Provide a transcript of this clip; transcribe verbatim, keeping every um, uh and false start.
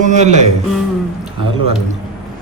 മൂന്നല്ലേ? അതല്ല പറയുന്നു.